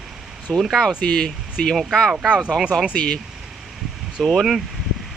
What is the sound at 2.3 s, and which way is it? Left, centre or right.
Speech, right.